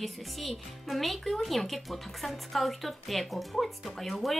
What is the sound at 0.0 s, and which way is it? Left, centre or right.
Speech, centre.